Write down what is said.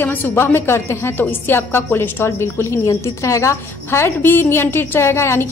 Seven सुबह में करते हैं तो इससे आपका कोलेस्ट्रॉल बिल्कुल ही नियंत्रित रहेगा, फैट भी नियंत्रित रहेगा, यानी।